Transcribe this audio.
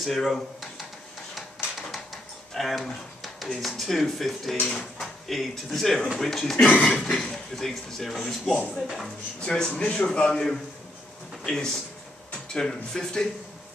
0, m is 250 e to the 0, which is 250, isn't it? Because e to the 0 is 1. So its initial value is 250.